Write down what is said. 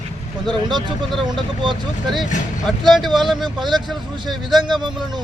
కొందరు ఉండొచ్చు, కొందరు ఉండకపోవచ్చు. కానీ అట్లాంటి వాళ్ళ మేము 10 లక్షలు చూసే విధంగా మమ్మల్ని.